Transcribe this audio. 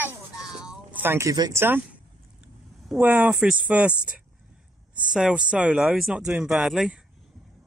Thank you, Victor. Well, for his first sail solo, he's not doing badly.